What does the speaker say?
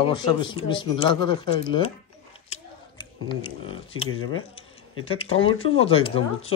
অবশ্য বিসমিল্লাহ করে খাইলে ঠিক হয়ে যাবে। এটা টমেটোর মতো একদম, বুঝছো?